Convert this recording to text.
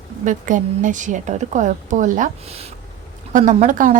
വെക്കുക തന്നെ ചെയ്യാം കേട്ടോ, ഒരു കുഴപ്പമില്ല. അപ്പം നമ്മൾ കാണാൻ.